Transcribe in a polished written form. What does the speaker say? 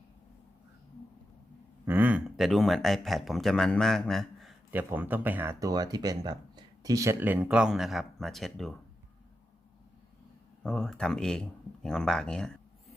แต่ดูเหมือน iPad ผมจะมันมากนะ เดี๋ยวผมต้องไปหาตัวที่เป็นแบบที่เช็ดเลนส์กล้องนะครับ มาเช็ดดู โอ้ทำเองอย่างลำบากเงี้ย